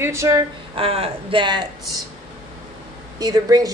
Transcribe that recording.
Future that either brings